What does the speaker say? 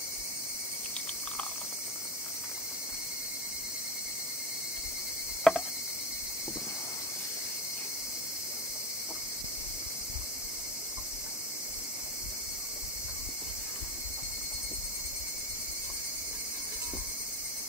(no speech)